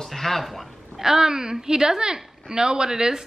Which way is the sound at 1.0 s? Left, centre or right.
Centre.